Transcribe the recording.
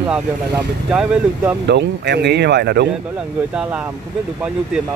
Làm việc này là mình trái với lương tâm. Đúng, em nghĩ như vậy là đúng. Em nói là người ta làm không biết được bao nhiêu tiền mà.